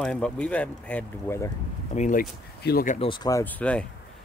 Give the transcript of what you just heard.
But we haven't had the weather. I mean, like, if you look at those clouds today,